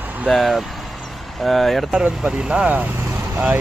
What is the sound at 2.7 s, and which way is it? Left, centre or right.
Speech, right.